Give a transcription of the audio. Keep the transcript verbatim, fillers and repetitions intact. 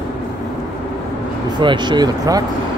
Before I show you the croc,